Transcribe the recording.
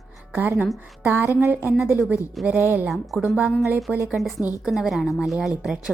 കാരണം താരങ്ങൾ എന്നതിലുപരി ഇവരെയെല്ലാം കുടുംബാംഗങ്ങളെപ്പോലെ കണ്ട് സ്നേഹിക്കുന്നവരാണ് മലയാളി പ്രേക്ഷകർ.